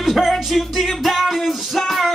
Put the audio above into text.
It hurts you deep down inside.